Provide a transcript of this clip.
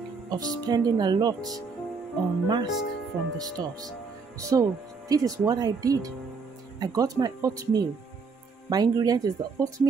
of spending a lot on mask from the stores. So this is what I did. I got my oatmeal. My ingredient is the oatmeal.